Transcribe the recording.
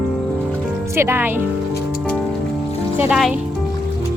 เสียดาย เสียดาย